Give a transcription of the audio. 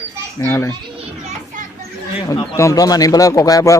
মেঘালয়। টমটম আনি পেলাই ককাইৰ পৰা।